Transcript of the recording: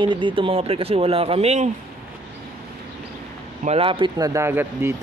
Init dito mga pre kasi wala kaming malapit na dagat dito.